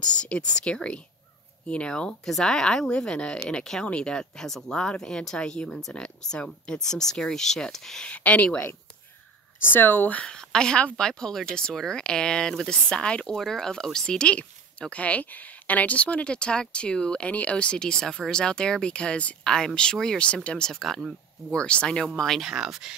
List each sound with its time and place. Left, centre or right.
0.0 s speech: centre
2.2 s speech: centre
8.0 s speech: left
9.6 s speech: left
10.2 s a woman's voice: centre
20.7 s speech: centre
21.5 s speech: centre
22.4 s speech: centre